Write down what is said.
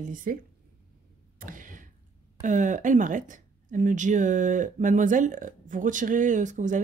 Lycée. Elle m'arrête. Elle me dit, mademoiselle, vous retirez ce que vous avez.